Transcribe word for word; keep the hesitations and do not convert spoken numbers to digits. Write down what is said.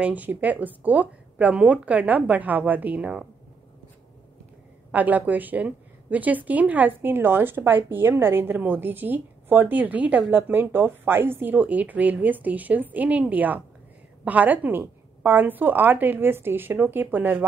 है उसको प्रमोट करना, बढ़ावा देना। अगला question, which scheme has been launched by P M Narendra Modi ji for the redevelopment of five zero eight railway stations in India? Bharat में पाँच सौ आठ रेलवे स्टेशनों के पुनर्वास।